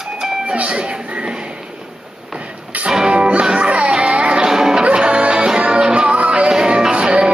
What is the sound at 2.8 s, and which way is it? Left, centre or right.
Music, right.